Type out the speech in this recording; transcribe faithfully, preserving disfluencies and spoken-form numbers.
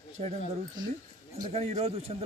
చేయడం జరుగుతుంది. అందుకని ఈరోజు చింతల.